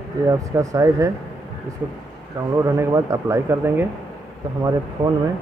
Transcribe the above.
ये ऐप्स का साइज़ है, इसको डाउनलोड होने के बाद अप्लाई कर देंगे तो हमारे फ़ोन में।